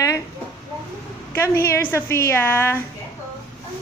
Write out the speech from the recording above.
Come here, Sophia.